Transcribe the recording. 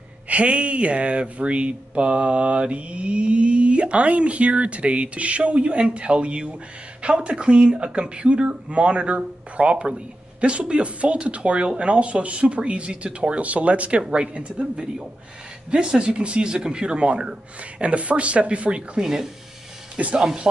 Hey everybody, I'm here today to show you and tell you how to clean a computer monitor properly. This will be a full tutorial and also a super easy tutorial, so let's get right into the video. This, as you can see, is a computer monitor. And the first step before you clean it is to